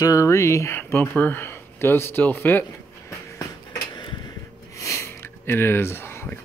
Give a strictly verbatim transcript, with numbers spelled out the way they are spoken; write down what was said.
Sirree, bumper does still fit. It is like